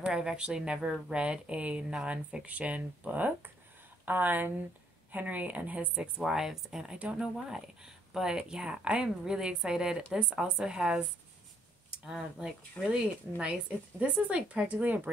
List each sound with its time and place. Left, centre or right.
0.0 s speech: centre; by 5.9 s right
5.9 s speech: centre
12.1 s speech: centre; by 15.0 s right